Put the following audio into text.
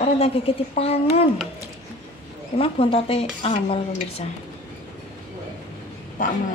Ora ndang gege dipangan. Emang bontote amal, pemirsa. Tak.